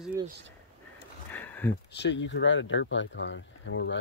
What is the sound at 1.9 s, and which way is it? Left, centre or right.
Speech, left.